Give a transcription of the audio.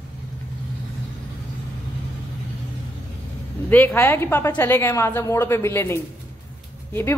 देख आया कि पापा चले गए वहां से, मोड़ पे मिले नहीं। ये भी।